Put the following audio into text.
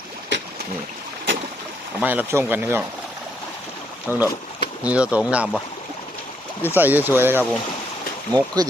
นี่ เอามาให้รับชมกันนะพี่น้อง น้องดอกนี่ตัวโตงามปะ ที่ใส่สวยๆเลยครับผม มกคือ